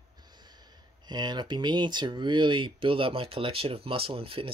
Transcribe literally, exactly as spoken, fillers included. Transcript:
And I've been meaning to really build up my collection of muscle and fitness.